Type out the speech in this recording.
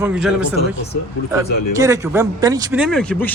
Güncellemesi demek. Tanıtması, Bluetooth özelliği var. Gerek yok. Ben hiç bilemiyorum ki. Bu.